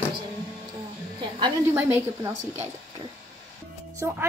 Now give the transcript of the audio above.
Yeah, I'm gonna do my makeup and I'll see you guys after. So I